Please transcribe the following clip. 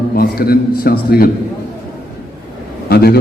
ഭാസ്കരൻ ശാസ്ത്രികൾ അദ്ദേഹം.